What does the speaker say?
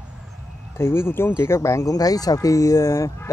Thì quý cô chú anh chị các bạn cũng thấy sau khi.